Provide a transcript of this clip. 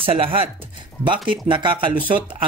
Sa lahat, bakit nakakalusot